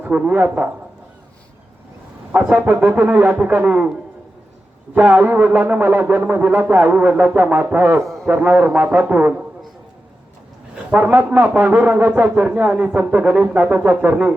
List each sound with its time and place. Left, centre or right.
0.0 s speech: centre
2.3 s speech: centre
4.9 s speech: right
7.9 s speech: centre
8.3 s speech: centre
10.9 s speech: right